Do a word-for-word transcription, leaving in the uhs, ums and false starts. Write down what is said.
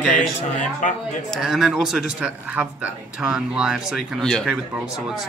Engage. And then also just to have that turn live so you can O T K yeah. with Borrelswords.